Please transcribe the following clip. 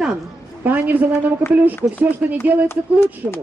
Пані в зеленому капелюшку, все, что не делается, к лучшему.